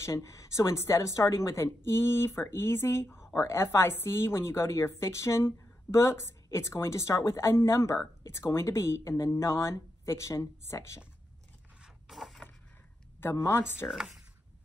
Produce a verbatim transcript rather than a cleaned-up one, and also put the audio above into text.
So instead of starting with an E for easy or F I C when you go to your fiction books, it's going to start with a number. It's going to be in the nonfiction section. The Monster.